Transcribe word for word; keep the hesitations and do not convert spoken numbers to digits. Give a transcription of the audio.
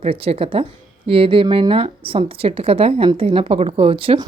ప్రత్యేకత. ఏదేమైనా సొంత చెట్టు కదా, ఎంతైనా పొగడుకోవచ్చు.